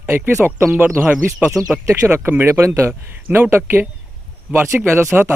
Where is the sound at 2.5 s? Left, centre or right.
Right.